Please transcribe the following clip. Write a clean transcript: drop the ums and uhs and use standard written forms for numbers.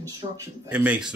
It makes